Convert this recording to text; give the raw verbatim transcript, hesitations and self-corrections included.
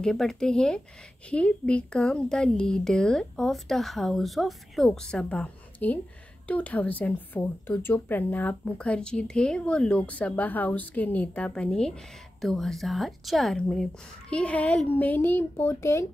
आगे बढ़ते हैं। He become the leader of the house of Lok Sabha in two thousand four. तो जो प्रणब मुखर्जी थे, वो लोकसभा हाउस के नेता बने दो हज़ार चार में। He held many important.